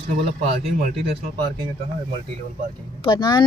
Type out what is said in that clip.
उसने बोला parking multinational parking है, कहाँ है multi level parking है? पता।